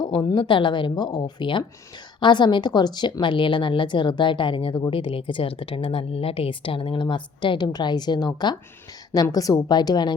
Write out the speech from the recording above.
ഒന്ന് തിള വരുമ്പോൾ ഓഫ് ചെയ്യാം. ആ സമയത്ത് കുറച്ച് മല്ലിയില നല്ല ചെറുതായിട്ട് അരിഞ്ഞത് കൂടി ഇതിലേക്ക് ചേർത്തിട്ടുണ്ട്. നല്ല ടേസ്റ്റാണ്. നിങ്ങൾ മസ്റ്റായിട്ടും ട്രൈ ചെയ്ത് നോക്കുക. നമുക്ക് സൂപ്പായിട്ട് വേണമെങ്കിൽ.